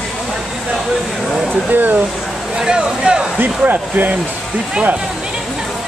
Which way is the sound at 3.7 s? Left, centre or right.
Right.